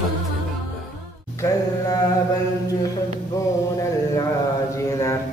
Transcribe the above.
كلا بل تحبون العاجلة.